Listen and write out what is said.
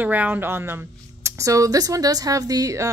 Around on them. So this one does have the